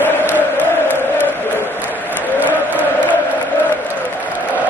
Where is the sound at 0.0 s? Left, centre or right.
Left.